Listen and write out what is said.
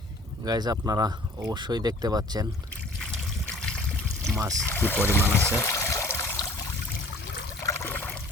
Guys, আপনারা অবশ্যই দেখতে পাচ্ছেন মাছ কি পরিমাণ আছে।